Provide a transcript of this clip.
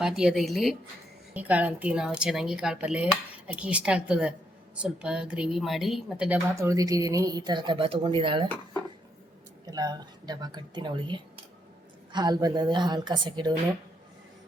ಚಪಾತಿ ಅದ ಇಲ್ಲಿ. ಕಾಳು ಅಂತೀವಿ ನಾವು, ಚೆನ್ನಾಗಿ ಕಾಳು ಪಲ್ಯ ಅಕ್ಕಿ ಇಷ್ಟ ಆಗ್ತದೆ. ಸ್ವಲ್ಪ ಗ್ರೇವಿ ಮಾಡಿ ಮತ್ತು ಡಬ್ಬ ತೊಳೆದಿಟ್ಟಿದ್ದೀನಿ. ಈ ಥರ ಡಬ್ಬ ತೊಗೊಂಡಿದ್ದಾಳೆ. ಎಲ್ಲ ಡಬ್ಬ ಕಟ್ತೀನಿ ಅವಳಿಗೆ. ಹಾಲು ಬಂದದ, ಹಾಲು ಕಾಸಕ್ಕಿಡೋನು.